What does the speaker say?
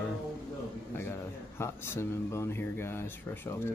I got a hot cinnamon bun here, guys, fresh off the